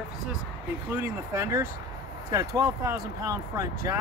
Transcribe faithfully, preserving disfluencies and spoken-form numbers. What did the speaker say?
Surfaces, including the fenders. It's got a twelve thousand pound front jack.